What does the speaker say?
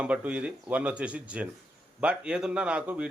Number 2 ఇది, 1 వచ్చేసి జెన్. But ఏదున్నా నాకు.